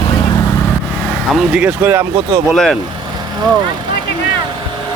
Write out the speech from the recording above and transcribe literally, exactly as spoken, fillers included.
আম জিজ্ঞেস করে আম কত বলেন। ও।